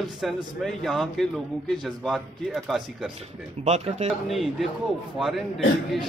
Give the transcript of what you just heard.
Sense में यहाँ के लोगों के जज्बात की अक्कासी कर सकते हैं। बात करते हैं। नहीं, देखो, फॉरेन डेलीगेशन।